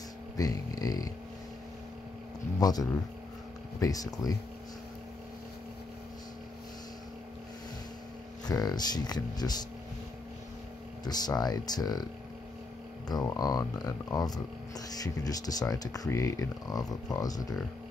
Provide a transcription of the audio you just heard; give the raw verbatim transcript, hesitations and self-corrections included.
Being a mother, basically. Because she can just decide to go on an ov- she can just decide to create an ovipositor.